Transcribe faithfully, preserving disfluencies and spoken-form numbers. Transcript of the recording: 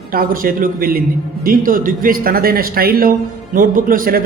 ఠాకూర్ చేతిలోకి వెళ్ళింది. దీంతో దిగ్వేష్ తనదైన స్టైల్లో నోట్బుక్లో సెలబ్రేట్.